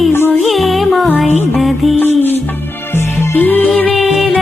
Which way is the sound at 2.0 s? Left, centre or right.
Left.